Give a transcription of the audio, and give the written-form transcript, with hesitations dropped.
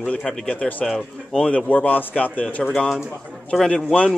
Really crappy to get there, so only the Warboss got the Tervigon. Tervigon did one